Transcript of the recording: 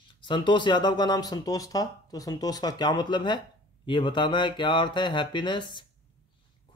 संतोष यादव का नाम संतोष था, तो संतोष का क्या मतलब है ये बताना है, क्या अर्थ है? हैप्पीनेस।